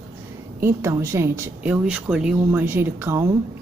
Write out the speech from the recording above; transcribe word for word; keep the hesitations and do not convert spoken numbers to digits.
Então, gente, eu escolhi o manjericão.